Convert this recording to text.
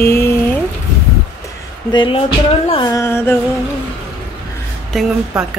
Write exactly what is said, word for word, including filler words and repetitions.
Y del otro lado tengo empacado.